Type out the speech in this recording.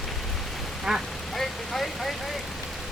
อ่ะ ไปไปไปไป